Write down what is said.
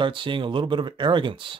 Start seeing a little bit of arrogance.